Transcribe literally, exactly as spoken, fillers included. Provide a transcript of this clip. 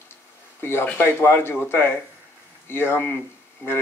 तो ये हफ्ता इतवार जो होता है, ये हम मेरे।